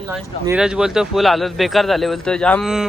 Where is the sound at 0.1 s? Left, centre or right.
Centre.